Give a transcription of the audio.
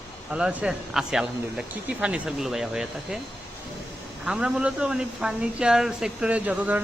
ভালো আছেন? আছি আলহামদুলিল্লাহ। কি কি ফার্নিচারগুলো ভাইয়া হয়ে থাকে? আমরা মূলত মানে ফার্নিচার সেক্টরে যত ধরনের।